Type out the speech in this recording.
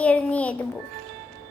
Yerini yedi bu.